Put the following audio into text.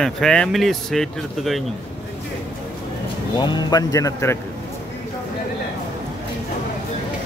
Families ഏറ്റെടുത്തു കഴിഞ്ഞു. വമ്പൻ ജനത്തിരക്ക്.